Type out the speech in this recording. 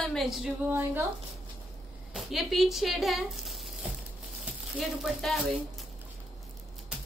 Image review आएगा। ये peach shade है, ये दुपट्टा है भाई।